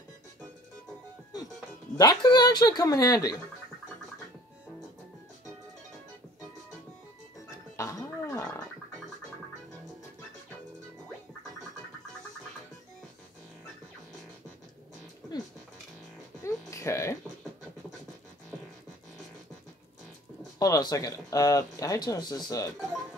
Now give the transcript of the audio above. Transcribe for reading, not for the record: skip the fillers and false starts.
That could actually come in handy. Ah. Okay. Hold on a second. Items is,